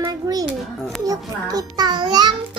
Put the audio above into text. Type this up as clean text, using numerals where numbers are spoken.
Green. Yuk kita.